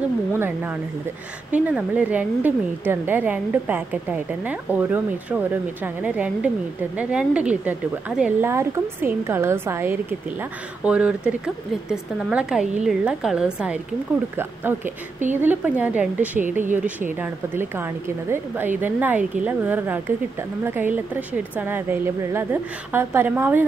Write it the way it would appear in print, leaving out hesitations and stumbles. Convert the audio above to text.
3 എണ്ണമാണുള്ളത്. പിന്നെ നമ്മൾ 2 മീറ്ററിന്റെ 2 പാക്കറ്റായിട്ട് തന്നെ ഓരോ മീറ്റർ ഓരോ മീറ്റർ അങ്ങനെ 2 മീറ്ററിന്റെ 2 ഗ്ലിറ്റർ ട്യൂബ്. അത് എല്ലാവർക്കും സെയിം കളേഴ്സ് ആയിരിക്കത്തില്ല, ഓരോരുത്തർക്കും വ്യത്യസ്ത നമ്മളെ കയ്യിലുള്ള കളേഴ്സ് ആയിരിക്കും കൊടുക്കുക. ഓക്കെ, അപ്പോൾ ഇതിലിപ്പോൾ ഞാൻ 2 ഷെയ്ഡ്, ഈ ഒരു ഷെയ്ഡാണ് ഇപ്പോൾ ഇതിൽ കാണിക്കുന്നത്. ഇതന്നെ ആയിരിക്കില്ല വേറൊരാൾക്ക് കിട്ടുക. നമ്മളെ കയ്യിൽ എത്ര ഷെയ്ഡ്സാണ് അവൈലബിൾ ഉള്ളത് അത് പരമാവധി.